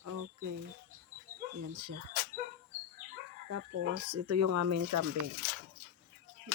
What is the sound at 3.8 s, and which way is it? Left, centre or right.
Speech, right.